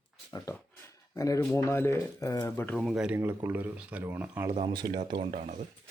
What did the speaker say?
കേട്ടോ. അങ്ങനെ ഒരു 3-4 ബെഡ്റൂമും കാര്യങ്ങളൊക്കെ ഉള്ളൊരു സ്ഥലമാണ്. ആൾ താമസമില്ലാത്തത് കൊണ്ടാണത്.